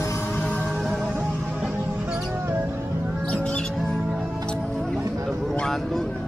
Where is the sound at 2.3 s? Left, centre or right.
Right.